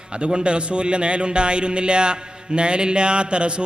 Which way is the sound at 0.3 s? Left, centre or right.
Right.